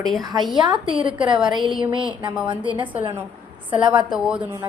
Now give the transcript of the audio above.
ஹயாத்து இருக்கிற வரையிலையுமே நம்ம வந்து என்ன சொல்லணும்? ஸலவாத்தை ஓதணும்.